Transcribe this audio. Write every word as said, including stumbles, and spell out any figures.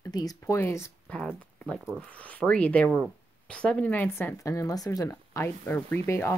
These Poise pads like were free. They were seventy-nine cents, and unless there's an a rebate off.